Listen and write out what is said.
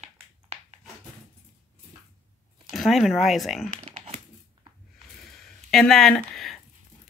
It's not even rising. And then